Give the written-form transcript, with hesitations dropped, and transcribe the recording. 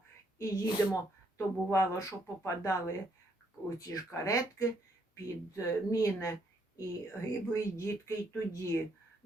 І їдемо, то бувало, що попадали у ці ж каретки під міни, і гибли дітки й тоді.